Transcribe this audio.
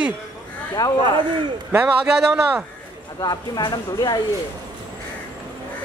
क्या हुआ? मैम आगे आ जाओ ना। तो आपकी मैडम थोड़ी आई है।